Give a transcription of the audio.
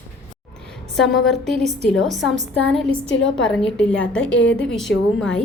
സമവർത്തി ലിസ്റ്റിലോ സംസ്ഥാന ലിസ്റ്റിലോ പറഞ്ഞിട്ടില്ലാത്ത ഏത് വിഷയവുമായി